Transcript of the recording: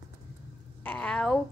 Ow.